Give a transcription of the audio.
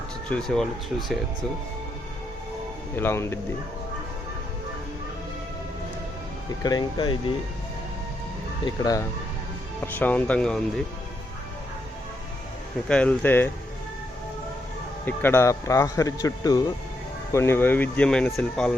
చూసేవాళ్ళు చూసేయచ్చు. ఇలా ఉండిద్ది ఇక్కడ. ఇంకా ఇది ఇక్కడ ప్రశాంతంగా ఉంది. ఇంకా వెళ్తే ఇక్కడ ప్రహరీ చుట్టూ కొన్ని వైవిధ్యమైన శిల్పాలను.